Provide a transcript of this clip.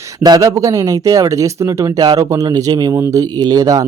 దాదాపుగా నేనైతే ఆవిడ చేస్తున్నటువంటి ఆరోపణలు నిజమేముంది లేదా?